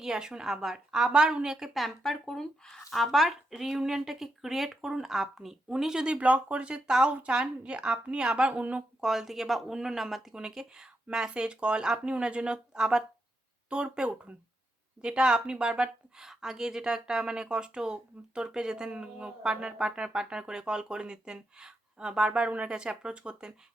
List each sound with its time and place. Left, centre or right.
0.0 s speech: centre
1.7 s speech: centre
3.5 s speech: centre
5.6 s speech: centre
6.1 s speech: right
6.7 s speech: right
9.0 s speech: centre
10.3 s speech: centre
16.1 s speech: centre